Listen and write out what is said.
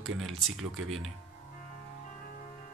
Que en el ciclo que viene.